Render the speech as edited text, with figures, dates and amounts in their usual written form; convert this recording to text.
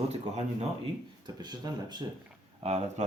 Kochani, no i to pierwszy ten lepszy. Ale